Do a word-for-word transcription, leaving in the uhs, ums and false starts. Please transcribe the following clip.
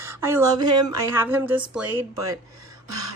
I love him. I have him displayed, but uh,